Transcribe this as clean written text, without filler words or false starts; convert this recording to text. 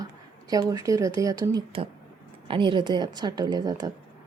ज्या गोष्टी हृदयातून निघतात आणि हृदयात साठवल्या जातात.